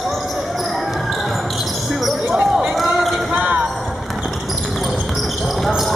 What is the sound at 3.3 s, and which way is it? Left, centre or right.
Basketball bounce, right.